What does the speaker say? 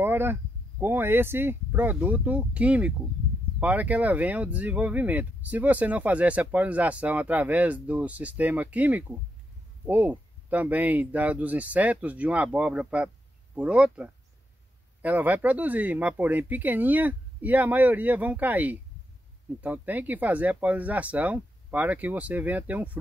Agora com esse produto químico para que ela venha ao desenvolvimento. Se você não fazer essa polinização através do sistema químico ou também dos insetos de uma abóbora por outra, ela vai produzir, mas porém pequenininha, e a maioria vão cair. Então tem que fazer a polinização para que você venha ter um fruto.